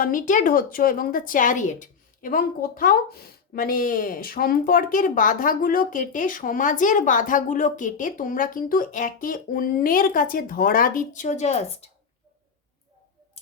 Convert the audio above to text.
Committed হচ্ছ এবং the chariot, এবং কোথাও মানে সম্পর্কের বাধাগুলো কেটে, সমাজের বাধাগুলো কেটে তোমরা কিন্তু একে অন্যের কাছে ধরা দিচ্ছ জাস্ট।